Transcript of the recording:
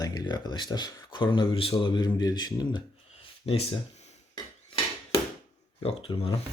Geliyor arkadaşlar. Koronavirüsü olabilir mi diye düşündüm de. Neyse. Yoktur umarım.